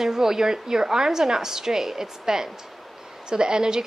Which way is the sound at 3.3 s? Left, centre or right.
Right.